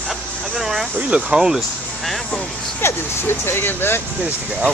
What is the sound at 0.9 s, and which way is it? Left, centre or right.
Speech, right.